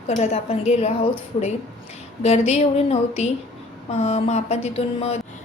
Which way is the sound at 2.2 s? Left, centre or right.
Left.